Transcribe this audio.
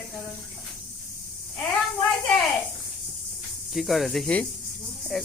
কি করে দেখি?